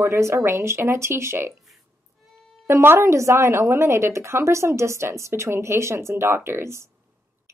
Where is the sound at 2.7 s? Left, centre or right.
Right.